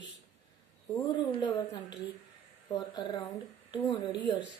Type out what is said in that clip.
Who ruled our country for around 200 years.